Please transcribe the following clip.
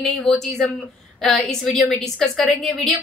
नहीं, वो चीज हम इस वीडियो में डिस्कस करेंगे। वीडियो।